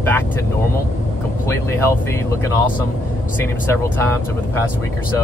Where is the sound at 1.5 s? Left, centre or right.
Centre.